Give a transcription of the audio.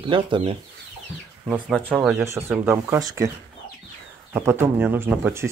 Цыплятами. Но сначала я сейчас им дам кашки, а потом мне нужно почистить.